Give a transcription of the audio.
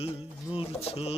Nur.